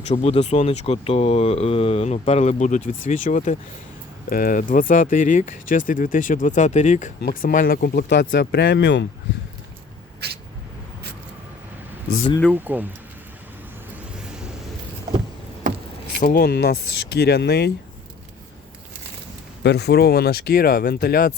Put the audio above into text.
Якщо буде сонечко, то ну, перли будуть відсвічувати. 20-й рік, чистий 2020 рік, максимальна комплектація преміум. З люком. Салон у нас шкіряний. Перфорована шкіра, вентиляція.